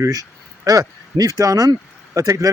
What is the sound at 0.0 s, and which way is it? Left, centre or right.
Speech, right.